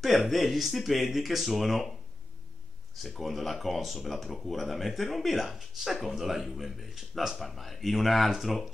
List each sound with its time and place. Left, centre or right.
0.0 s speech: centre
3.0 s speech: centre